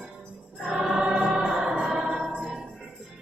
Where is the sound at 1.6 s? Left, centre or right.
Centre.